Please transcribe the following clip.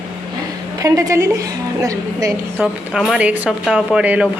ফ্যানটা চালিয়ে আমার এক সপ্তাহ পর এলো।